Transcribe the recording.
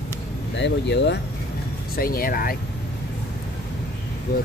Để vào giữa, xoay nhẹ lại. Vừa.